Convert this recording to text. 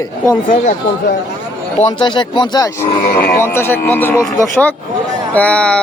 50 1 50। 50 1 50, 50 1 50 বলছে দর্শক।